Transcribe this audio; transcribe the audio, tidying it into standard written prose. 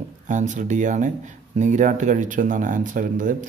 Answer D ആണ്, നീരാട്ട് കഴിച്ചു എന്നാണ് ആൻസർ വരുന്നത്.